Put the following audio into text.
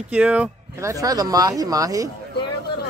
Thank you. Can I try the mahi-mahi?